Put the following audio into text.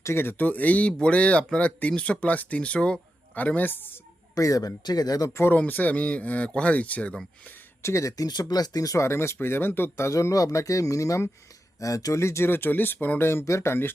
ঠিক আছে। তো এই বোর্ডে আপনারা 300 প্লাস 300 RMS পেয়ে যাবেন, ঠিক আছে, একদম 4 ওমসে আমি কথা দিচ্ছি একদম, ঠিক আছে। 300 প্লাস 300 RMS পেয়ে যাবেন। তো তার জন্য আপনাকে minimum 40 0 40 15 ampere transistor.